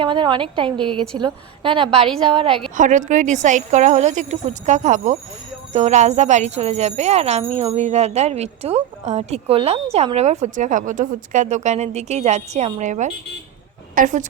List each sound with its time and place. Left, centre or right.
0.0 s a woman's voice: centre